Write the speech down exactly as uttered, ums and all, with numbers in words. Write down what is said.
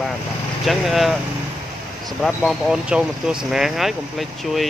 បានបាទអញ្ចឹងសម្រាប់បងប្អូនចូលមកទស្សនាហើយកុំភ្លេចជួយ។